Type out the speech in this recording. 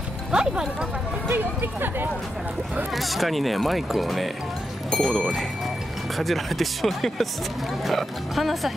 バリバリ。寄ってきたで。鹿にね、マイクをね、コードをね、かじられてしまいました。離さ。